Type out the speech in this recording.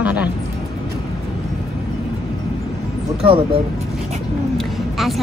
Hold on. What color, baby? That's